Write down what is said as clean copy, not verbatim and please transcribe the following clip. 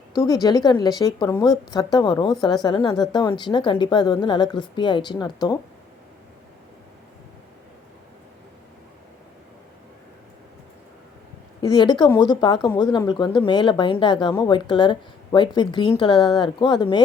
தூக்கி ஜல்லிக்கரண்டியில் ஷேக் பண்ணும்போது சத்தம் வரும், சல சலன்னு. அந்த சத்தம் வந்துச்சுன்னா கண்டிப்பாக அது வந்து நல்லா கிறிஸ்பி ஆயிடுச்சுன்னு அர்த்தம். இது எடுக்கும் போது பார்க்கும்போது நம்மளுக்கு வந்து மேலே பைண்ட் ஆகாமல் white colour, white with green கலராக தான் இருக்கும். அது.